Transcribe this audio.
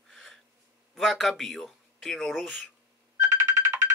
Vaca Bio, Tino Rus.